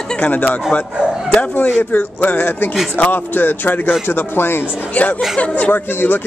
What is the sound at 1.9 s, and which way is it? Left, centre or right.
Speech, left.